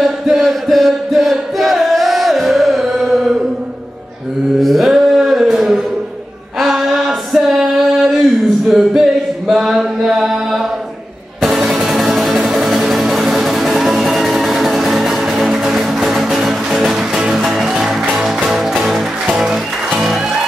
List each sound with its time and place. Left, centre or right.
0.0 s chant: centre
4.6 s a sound: centre
8.6 s music: centre
9.5 s chant: centre
11.4 s music: centre